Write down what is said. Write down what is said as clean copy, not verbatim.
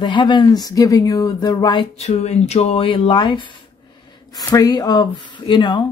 The heavens giving you the right to enjoy life free of, you know,